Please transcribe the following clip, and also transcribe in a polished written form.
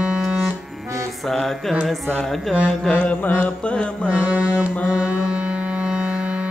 नि सा ग सा ग ग म प म म.